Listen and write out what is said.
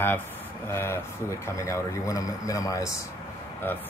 Have fluid coming out, or you want to minimize.